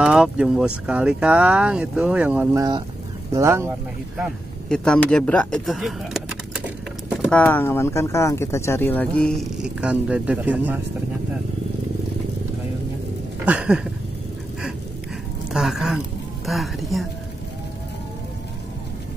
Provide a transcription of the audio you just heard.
Jumbo sekali Kang, itu yang warna belang, warna hitam, hitam zebra itu. Kang, amankan Kang, kita cari lagi ikan red devilnya. Terlepas ternyata kayunya. Tah Kang, tah kadinya.